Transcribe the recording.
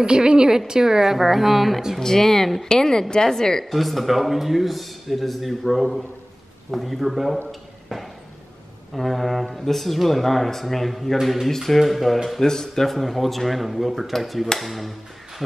Giving you a tour of our home gym in the desert. So this is the belt we use. It is the Rogue lever belt. This is really nice. I mean, you gotta get used to it, but this definitely holds you in and will protect you lifting